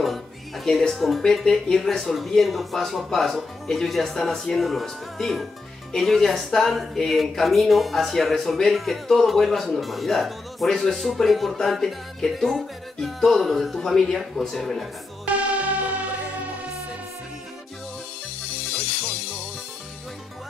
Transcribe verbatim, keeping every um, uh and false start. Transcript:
A quien les compete ir resolviendo paso a paso, ellos ya están haciendo lo respectivo. Ellos ya están en camino hacia resolver y que todo vuelva a su normalidad. Por eso es súper importante que tú y todos los de tu familia conserven la calma.